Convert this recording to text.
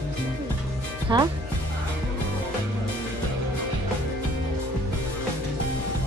Ha?